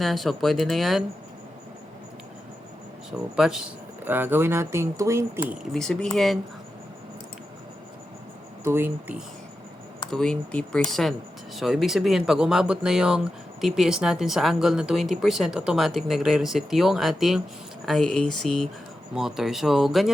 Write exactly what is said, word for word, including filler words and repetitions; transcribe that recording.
So, pwede na yan. So, patch, uh, gawin natin twenty. Ibig sabihin, twenty. twenty percent. So, ibig sabihin, pag umabot na yung T P S natin sa angle na twenty percent, automatic nagre-reset yung ating I A C motor. So, ganyan.